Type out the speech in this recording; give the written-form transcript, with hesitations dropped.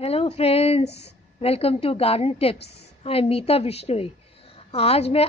Hello friends, welcome to garden tips. I am Meeta Bishnoi. आज मैं